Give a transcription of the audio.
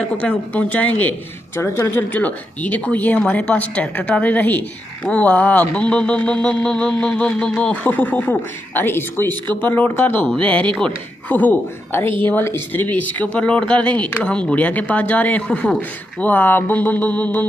को पहुंचाएंगे। चलो चलो चलो चलो, ये देखो ये हमारे पास ट्रैक्टर ट्राली रही। वाह, बम बम बम बम बम बम बम बम बम बम। अरे इसको इसके ऊपर लोड कर दो, वेरी गुड। अरे ये वाली स्त्री भी इसके ऊपर लोड कर देंगे। चलो हम गुड़िया के पास जा रहे हैं। वाह, बम बम बम बम बम।